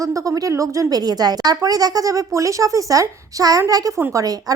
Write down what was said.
তদন্ত কমিটির লোকজন বেরিয়ে যায়। তারপরে দেখা যাবে পুলিশ অফিসার সায়ন রায়কে ফোন করে আর।